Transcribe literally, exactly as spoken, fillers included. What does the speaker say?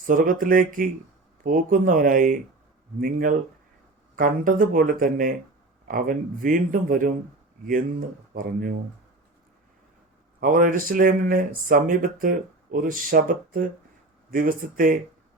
സ്വർഗത്തിലേക്ക് പോകുന്നവനായി നിങ്ങൾ കണ്ടതുപോലെ തന്നെ അവൻ വീണ്ടും വരും എന്ന് പറഞ്ഞു. അവർ യെരൂശലേമിന് സമീപത്ത് ഒരു ശബ്ബത്ത് ദിവസത്തെ.